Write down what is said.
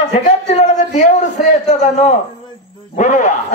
ಜಗತ್ತಿನೊಳಗ ದೇವರು ಶ್ರೇಷ್ಠ ಅದನು ಗುರುವ.